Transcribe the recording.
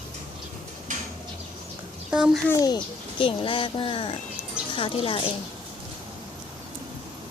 เริ่มให้กิ่งแรกเมื่อคราวที่แล้วเอง